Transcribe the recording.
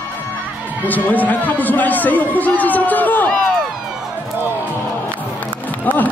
目前为止还看不出来谁有获胜迹象，最后。啊。